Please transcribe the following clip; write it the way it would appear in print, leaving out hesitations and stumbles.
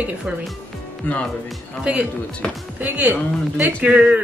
Pick it for me. No, baby. I don't want to do it to you. Pick it. I don't want to do it to you.